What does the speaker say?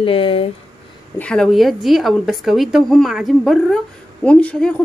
الحلويات دي أو البسكويت ده وهم قاعدين بره، ومش هتاخد.